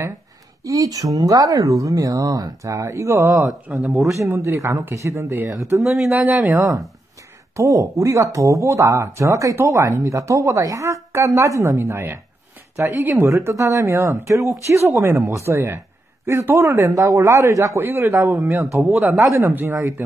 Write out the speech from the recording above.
이 중간을 누르면, 자, 이거 모르신 분들이 간혹 계시던데, 어떤 음이 나냐면, 도, 우리가 도보다, 정확하게 도가 아닙니다. 도보다 약간 낮은 음이 나요. 자, 이게 뭐를 뜻하냐면, 결국 지속음에는 못 써요. 그래서 도를 낸다고 라를 잡고 이거를 잡으면 도보다 낮은 음정이 나기 때문에.